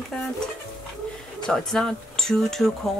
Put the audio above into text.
That. So it's not too cold.